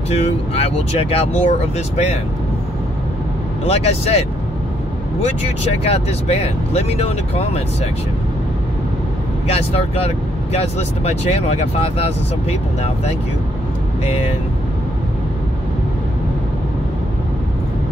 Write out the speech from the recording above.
To, I will check out more of this band. And like I said, would you check out this band? Let me know in the comments section. You guys listen to my channel. I got 5,000 some people now. Thank you. And